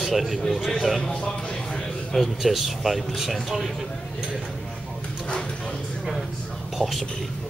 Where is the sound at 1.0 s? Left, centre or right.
Centre.